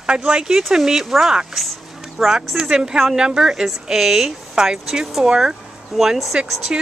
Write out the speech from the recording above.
I'd like you to meet Rox. Rox's impound number is A524-1620.